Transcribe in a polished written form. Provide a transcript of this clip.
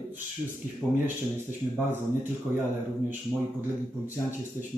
Wszystkich pomieszczeń jesteśmy bardzo, nie tylko ja, ale również moi podlegli policjanci, jesteśmy.